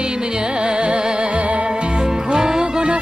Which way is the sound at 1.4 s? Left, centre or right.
Right.